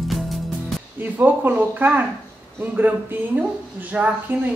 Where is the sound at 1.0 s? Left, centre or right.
Right.